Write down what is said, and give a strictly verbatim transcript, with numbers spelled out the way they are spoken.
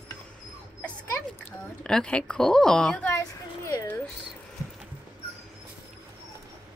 A scan code. Okay, cool. You guys can use.